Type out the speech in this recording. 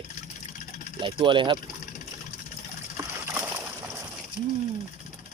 หลายตัวเลยครับ